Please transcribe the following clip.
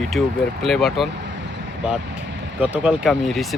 ইউটিউবের play button, but গতকালকে আমি রিসিভ।